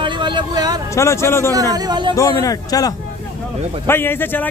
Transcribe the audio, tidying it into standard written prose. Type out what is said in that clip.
चलो चलो 2 minute 2 minute चलो भाई, यहीं से चला।